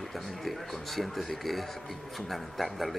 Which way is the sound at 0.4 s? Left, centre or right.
Centre.